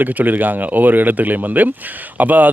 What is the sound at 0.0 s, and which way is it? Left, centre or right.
Speech, right.